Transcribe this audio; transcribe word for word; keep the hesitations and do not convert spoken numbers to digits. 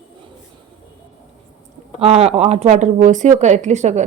Hot water పోసి ఒక at least ఒక.